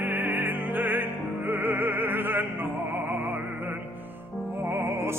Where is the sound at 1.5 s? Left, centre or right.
Right.